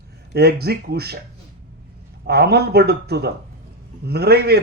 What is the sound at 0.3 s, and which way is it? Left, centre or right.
Speech, right.